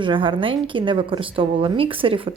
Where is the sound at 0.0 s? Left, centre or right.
Right.